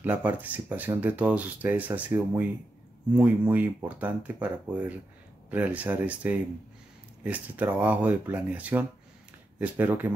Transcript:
La participación de todos ustedes ha sido muy, muy, muy importante para poder realizar este trabajo de planeación. Espero que